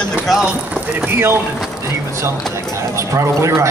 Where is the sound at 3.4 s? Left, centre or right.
Right.